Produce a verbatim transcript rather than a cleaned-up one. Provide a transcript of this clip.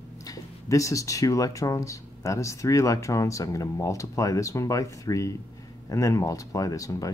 This is two electrons, that is three electrons, so I'm going to multiply this one by three and then multiply this one by